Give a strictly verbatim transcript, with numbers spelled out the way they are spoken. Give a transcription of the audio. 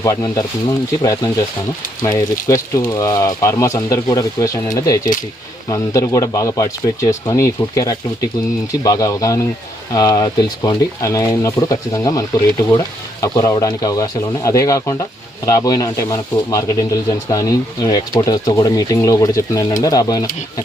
Department తరఫు నుంచి ప్రయత్నం చేస్తాను. My request farmers అందరూ కూడా రిక్వెస్ట్ ఏంటంటే, దయచేసి అందరూ కూడా బాగా పార్టిసిపేట్ చేసుకొని ఈ foot care activity గురించి బాగా అవగాహన ఆ, తెలుసుకోండి. అని అయినప్పుడు ఖచ్చితంగా మనకు రేటు కూడా తక్కువ రావడానికి అవకాశాలు ఉన్నాయి. అదే కాకుండా రాబోయిన, అంటే మనకు మార్కెట్ ఇంటెలిజెన్స్ కానీ ఎక్స్పోర్టర్స్తో కూడా మీటింగ్లో కూడా చెప్తున్నాను ఏంటంటే, రాబోయిన.